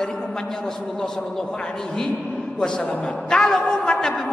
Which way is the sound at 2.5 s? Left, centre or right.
Centre.